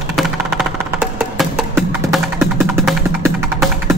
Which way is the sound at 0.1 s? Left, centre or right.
Centre.